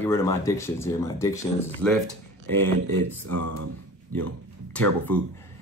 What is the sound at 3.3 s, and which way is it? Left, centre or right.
Speech, right.